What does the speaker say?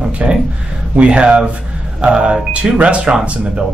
Okay, we have two restaurants in the building.